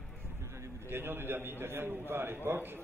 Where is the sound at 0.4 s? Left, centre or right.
Right.